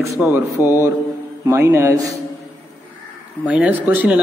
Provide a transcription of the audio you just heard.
X power 4 minus question என்ன?